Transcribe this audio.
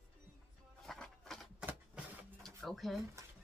Okay.